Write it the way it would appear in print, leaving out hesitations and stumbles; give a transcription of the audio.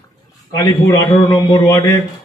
কালীপুর 18 নম্বর ওয়ার্ডের।